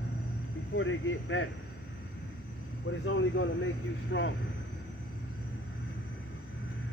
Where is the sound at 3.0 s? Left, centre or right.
Left.